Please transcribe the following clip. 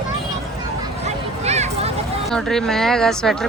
ನೋಡ್ರಿ, ಮನ್ಯಾಗ ಸ್ವೆಟರ್.